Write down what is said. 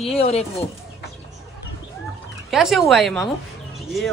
ये और एक वो। कैसे हुआ ये मामू? ये।